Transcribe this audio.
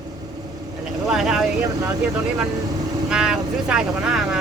นั่นแหละเพราะว่าถ้าเอาอย่างเงี้ยมันมาเที่ยวตรงนี้มันมาผมซื้อทราย2,500มา